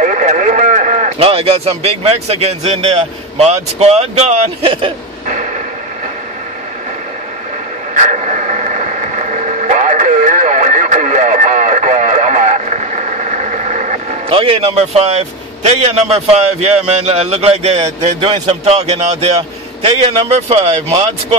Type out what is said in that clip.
Oh, I got some big Mexicans in there. Mod Squad gone. Well, I can't hear them when you key up, Mod Squad. I'm out. Okay, number 5. Take it, number 5. Yeah, man. It look like they're doing some talking out there. Take it, number 5. Mod Squad.